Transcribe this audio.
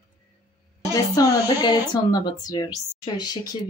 Ve sonra da galeta ununa batırıyoruz. Şöyle şekil.